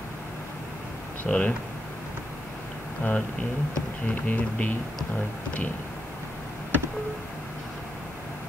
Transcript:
Sorry, REGEDIT.